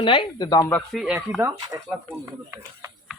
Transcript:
নেয় তো দাম রাখছি একই দাম 1,50,000 টাকা।